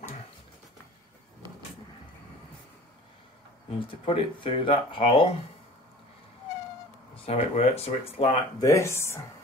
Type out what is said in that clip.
You need to put it through that hole. That's how it works. So it's like this.